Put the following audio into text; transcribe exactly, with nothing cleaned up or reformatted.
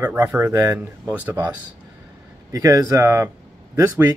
It rougher than most of us because uh, this week.